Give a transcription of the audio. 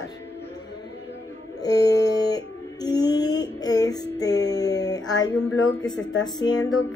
Y hay un blog que se está haciendo.